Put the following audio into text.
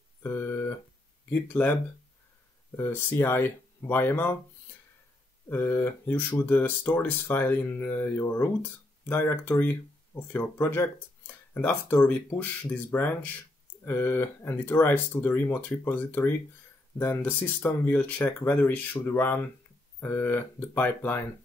GitLab CI YML. You should store this file in your root directory of your project, and after we push this branch and it arrives to the remote repository, then the system will check whether it should run the pipeline.